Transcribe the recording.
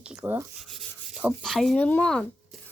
이고요. 더 바르면.